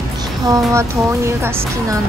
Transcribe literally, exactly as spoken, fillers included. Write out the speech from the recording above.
基本は豆乳が好きなの。